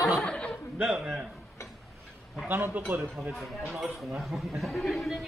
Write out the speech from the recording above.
だよね。他のとこで食べてもこんな美味しくないもんね。